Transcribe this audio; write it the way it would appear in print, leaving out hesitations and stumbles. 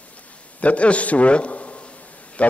Dit is so.